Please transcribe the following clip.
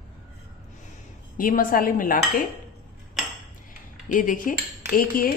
ये मसाले मिला के ये देखिए, एक ये।